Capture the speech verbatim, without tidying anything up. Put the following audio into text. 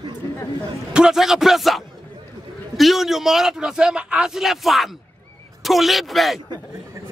Tunataka pesa. Hiyo ndio maana tunasema Hustler Fund tulipe.